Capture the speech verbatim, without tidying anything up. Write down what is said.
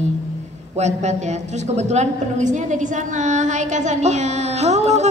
Wattpad ya. Terus kebetulan penulisnya ada di sana. Hai, Kak Sania. Oh, halo.